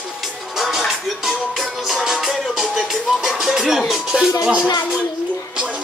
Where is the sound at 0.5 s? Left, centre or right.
Centre.